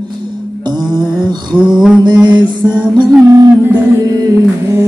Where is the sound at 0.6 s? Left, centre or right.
Right.